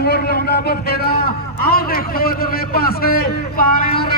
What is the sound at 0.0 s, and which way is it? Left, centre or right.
A man's voice, left.